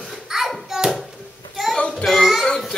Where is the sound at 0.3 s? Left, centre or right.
Centre.